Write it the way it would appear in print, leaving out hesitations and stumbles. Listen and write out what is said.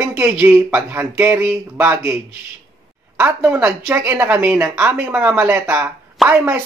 kg pag hand carry baggage. At nung nag-check-in na kami ng aming mga maleta, ay may